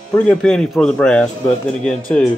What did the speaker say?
Pretty good penny for the brass, but then again, too,